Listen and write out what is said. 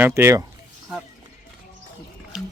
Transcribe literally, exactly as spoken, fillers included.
น้องติว ครับ